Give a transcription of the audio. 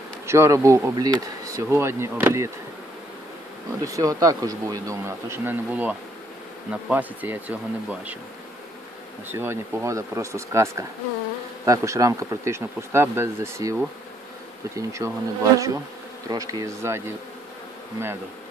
Вчора був обліт, сьогодні обліт. Ну, до всього також був, я думаю, а то, що мене не було на пасіці, я цього не бачив. А сьогодні погода просто сказка. Також рамка практично пуста, без засіву. Тут я нічого не бачу. Трошки є ззаді меду.